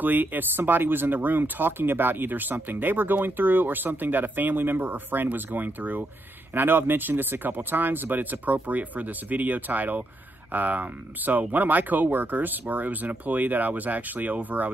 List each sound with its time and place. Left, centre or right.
0.0 s speech: right